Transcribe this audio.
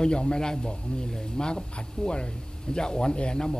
ยอมไม่ได้บอกงี้เลย มาก็ปัดพั่วเลย มันจะอ่อนแอนะบอ